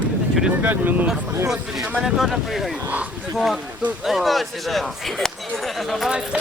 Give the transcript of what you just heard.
Через 5 минут сбор здесь. На мене теж пригають.